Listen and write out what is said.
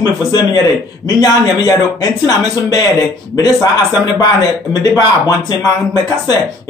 Me fo sɛ menyɛ dɛ menya nea meyɛ do nti na me nso mbɛyɛ dɛ mede saa asɛm no baa ne mede baa abɔnten ma mɛka sɛ.